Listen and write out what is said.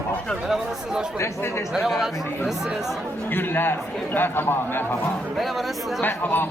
Merhaba, nasılsınız? Hoş bulduk. Deste deste Merhabalar, vermediğim nasılsınız? Güller, merhaba merhaba. Merhaba, nasılsınız? Merhaba.